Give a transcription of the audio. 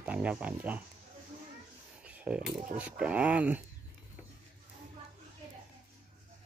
Batangnya panjang. Saya luruskan.